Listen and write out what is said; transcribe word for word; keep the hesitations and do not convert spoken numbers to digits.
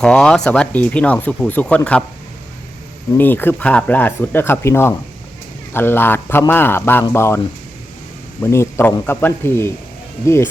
ขอสวัสดีพี่น้องสุผู้สุคนครับ นี่คือภาพล่าสุดนะครับพี่น้อง ตลาดพม่าบางบอน มื้อนี้ตรงกับวันที่